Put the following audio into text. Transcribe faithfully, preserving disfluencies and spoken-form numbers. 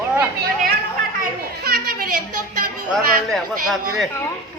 แล้วข้าจะไปเรียนต้มตำอยู่ ว่ามันแหลกว่าคักอยู่ดิ